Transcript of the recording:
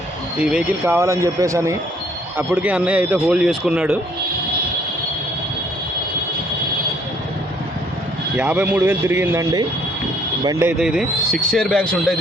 ఈ వెహికల్ కావాలని చెప్పేసి అని. అప్పటికే అన్నయ్య అయితే హోల్డ్ చేసుకున్నాడు. 53,000 తిరిగిందండి బండి అయితే ఇది. 6 ఎయిర్ బ్యాగ్స్ ఉంటాయి.